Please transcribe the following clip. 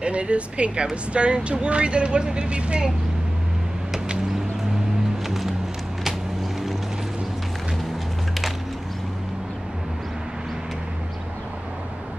And it is pink. I was starting to worry that it wasn't going to be pink.